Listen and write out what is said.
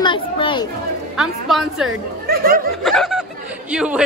My Sprite. I'm sponsored. You